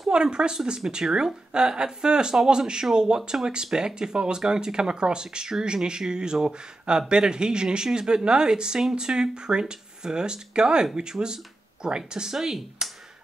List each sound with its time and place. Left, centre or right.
0.1 s speech: centre